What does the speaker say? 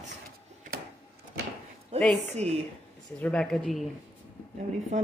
Let's see. This is Rebecca G. Have any fun?